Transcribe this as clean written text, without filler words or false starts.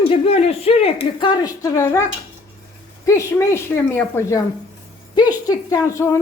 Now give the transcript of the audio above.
Şimdi böyle sürekli karıştırarak pişme işlemi yapacağım. Piştikten sonra.